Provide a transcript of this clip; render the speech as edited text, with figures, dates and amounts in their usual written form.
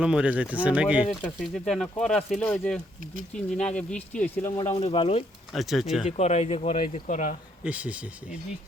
মরে যাইতেছে নাকি? মরে যেতেছে। এই যে না করা ছিল, ওই যে 2-3 দিন আগে বৃষ্টি হয়েছিল মোটামুটি ভালোই। আচ্ছা আচ্ছা। এই যে করা, এই যে করা, এই যে করা। ইস ইস ইস। এই বৃষ্টি।